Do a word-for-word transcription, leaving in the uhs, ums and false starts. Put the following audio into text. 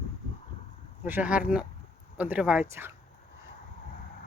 Вже гарно одривається.